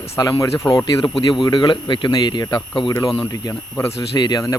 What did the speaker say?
സ്ഥലം മേടിച്ച് ഫ്ലോട്ട് ചെയ്തിട്ട് പുതിയ വീടുകൾ വെക്കുന്ന ഏരിയ കേട്ടോ. ഒക്കെ വീടുകൾ വന്നുകൊണ്ടിരിക്കുകയാണ്. അപ്പോൾ റെസിഡൻഷ്യൽ ഏരിയ. അതിന്റെ.